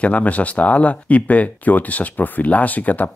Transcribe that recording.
Και ανάμεσα στα άλλα είπε και ότι σας προφυλάσσει κατά